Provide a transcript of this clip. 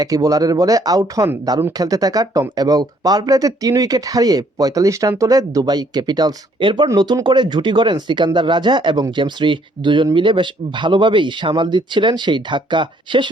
একই বোলারের বলে আউট হন দারুণ খেলতে থাকা টম এবল। পাওয়ার প্লেতে 3 উইকেট হারিয়ে 45 রান তোলে দুবাই ক্যাপিটালস। এরপর নতুন করে জুটি গড়েন সিকান্দার রাজা এবং জেমস রি। দুজন মিলে বেশ ভালোভাবেই সামাল দিচ্ছিলেন সেই ধাক্কা। শেষ